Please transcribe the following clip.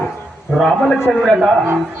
రామలక్ష్మణుడట.